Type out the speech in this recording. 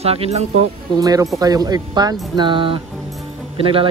Sa akin lang po, kung mayroon po kayong earth pond na pinaglalagyan.